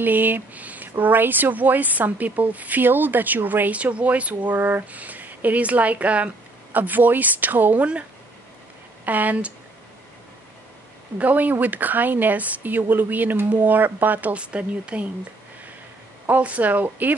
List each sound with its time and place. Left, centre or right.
0.0 s speech: right
9.0 s speech: right
11.1 s speech: right
16.3 s speech: right